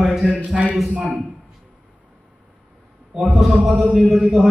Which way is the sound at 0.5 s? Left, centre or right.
Centre.